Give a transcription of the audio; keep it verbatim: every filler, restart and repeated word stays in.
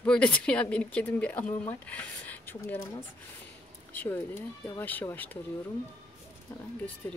Böyledir yani benim kedim bir anormal. Çok yaramaz. Şöyle yavaş yavaş tarıyorum. Hemen gösteriyorum.